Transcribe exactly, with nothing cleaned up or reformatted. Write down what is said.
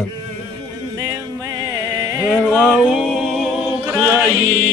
Не вмерла Україна.